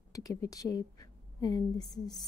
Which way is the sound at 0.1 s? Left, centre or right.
Centre.